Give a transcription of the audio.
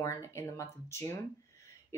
Born in the month of June.